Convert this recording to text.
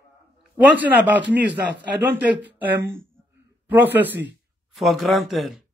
One thing about me is that I don't take prophecy for granted.